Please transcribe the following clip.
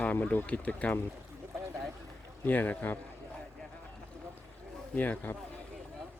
ามาดูกิจกรรม เนี่ยนะครับ เนี่ยครับ